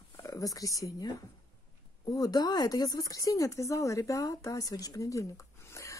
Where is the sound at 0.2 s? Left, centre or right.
Left.